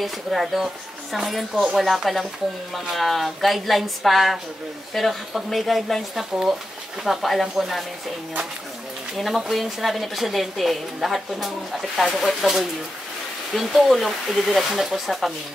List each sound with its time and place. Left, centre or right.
0.0 s a woman's voice: centre
9.1 s a woman's voice: centre